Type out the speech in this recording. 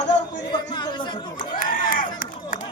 1000 रुपये बक्षीस त्यांना.